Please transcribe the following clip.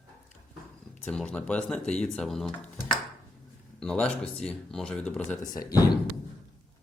Це можна пояснити, і це воно на лежкості може відобразитися. І